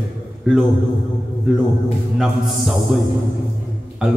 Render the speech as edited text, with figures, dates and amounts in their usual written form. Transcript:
Lô lô 5 6 7. Alo.